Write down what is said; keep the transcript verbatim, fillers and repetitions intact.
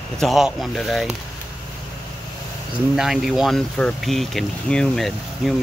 It's a hot one today. It's ninety-one for a peak and humid, humid.